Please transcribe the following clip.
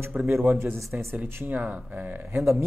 O primeiro ano de existência ele tinha renda